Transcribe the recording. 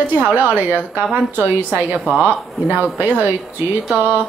之後呢，我哋就校翻最細嘅火，然後俾佢煮多。